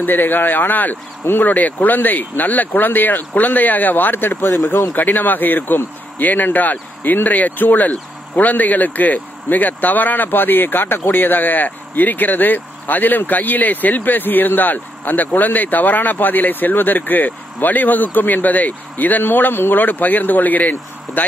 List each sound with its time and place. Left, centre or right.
0.0 s speech: left